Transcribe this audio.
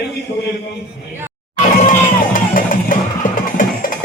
கோயிலுக்கும்.